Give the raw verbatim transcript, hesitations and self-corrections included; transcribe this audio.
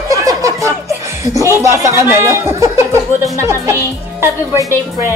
Mabasa ka na lang. Nagugutom na kami. Happy birthday, friend.